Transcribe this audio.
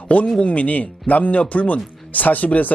온 국민이 남녀 불문 40일에서